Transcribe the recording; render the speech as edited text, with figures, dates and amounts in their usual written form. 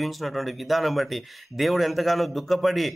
జీవించినటువంటి విధానం బట్టి దేవుడు ఎంతగానో దుఃఖపడి.